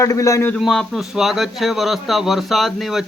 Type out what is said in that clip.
DB ન્યૂઝમાં આપનું સ્વાગત છે. વરસતા વરસાદની વચ્ચે.